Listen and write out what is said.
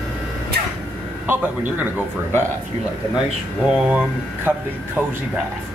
I'll bet when you're going to go for a bath, you like a nice, warm, cuddly, cozy bath.